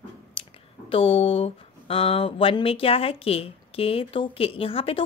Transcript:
तो 1 में क्या है, के तो के यहाँ पे तो।